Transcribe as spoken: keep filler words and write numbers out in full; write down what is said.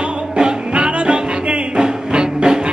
But not enough game.